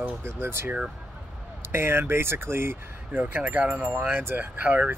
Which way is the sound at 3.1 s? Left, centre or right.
Right.